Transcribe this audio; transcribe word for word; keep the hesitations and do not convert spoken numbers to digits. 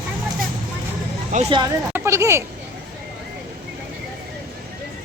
मावशी आले ना. चप्पल घे.